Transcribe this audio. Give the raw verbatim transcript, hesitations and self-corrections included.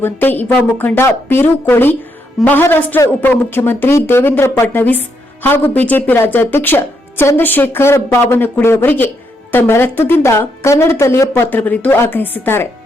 ಯುವ ಮುಖಂಡ ಪೀರು ಕೋಳಿ ಮಹಾರಾಷ್ಟ್ರ ಉಪಮುಖ್ಯಮಂತ್ರಿ ದೇವೇಂದ್ರ ಫಡ್ನವೀಸ್ ಹಾಗೂ ಬಿಜೆಪಿ ರಾಜ್ಯಾಧ್ಯಕ್ಷ ಚಂದ್ರಶೇಖರ್ ಬಾವನಕುಳೆ ಅವರಿಗೆ ತಮ್ಮ ರಕ್ತದಿಂದ ಕನ್ನಡದಲ್ಲಿಯೇ ಪತ್ರ ಬರೆದು ಆಗ್ರಹಿಸಿದ್ದಾರೆ.